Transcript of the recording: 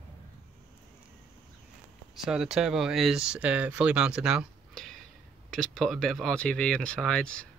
So the turbo is fully mounted now. Just put a bit of RTV on the sides.